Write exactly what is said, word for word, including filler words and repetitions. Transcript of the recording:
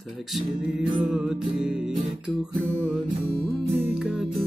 Ταξιδιώτη του χρόνου νίκα.